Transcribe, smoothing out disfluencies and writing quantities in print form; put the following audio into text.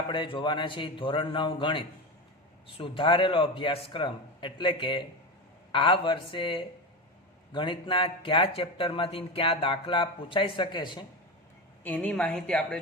આપણે જોવાના છીએ ધોરણ 9 ગણિત સુધારેલો અભ્યાસક્રમ, એટલે કે આ વર્ષે ગણિતના કયા ચેપ્ટરમાંથી કયા દાખલા પૂછાઈ શકે છે એની માહિતી આપણે.